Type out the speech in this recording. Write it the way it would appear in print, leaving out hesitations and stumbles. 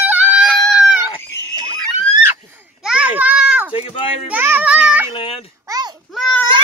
Okay, say goodbye, everybody in TV land. Wait, Mom.